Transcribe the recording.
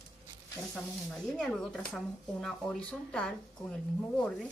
Trazamos una línea, luego trazamos una horizontal con el mismo borde.